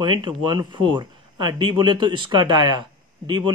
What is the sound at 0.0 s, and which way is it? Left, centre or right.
Speech, centre.